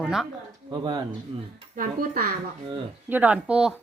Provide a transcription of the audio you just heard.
เนาะ เพราะบ้าน ดอนปูตาบ่ เออ อยู่ดอนปู